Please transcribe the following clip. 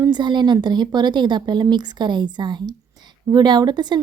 झाल्यानंतर हे परत एकदा आपल्याला मिक्स करायचं आहे. व्हिडिओ आवडत असेल.